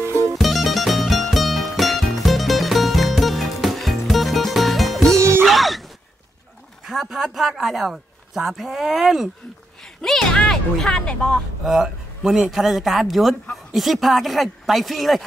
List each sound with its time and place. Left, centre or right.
0.0 s music: right
0.4 s music: centre
5.1 s music: right
5.4 s music: centre
6.9 s speech: centre
10.0 s speech: centre
11.6 s speech: centre